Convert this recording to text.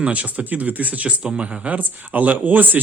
На частоті 2100 МГц. Але ось.